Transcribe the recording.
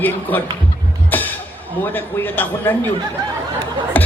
เย็นก่อน มัวแต่คุยกับตาคนนั้นอยู่